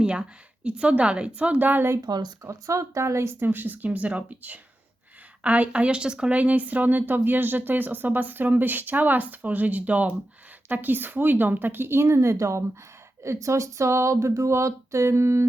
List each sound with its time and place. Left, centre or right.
0.0 s a woman's voice: right
1.4 s speech: right
2.4 s speech: right
3.4 s a woman's voice: right; by 6.3 s centre
6.3 s speech: right
13.2 s speech: right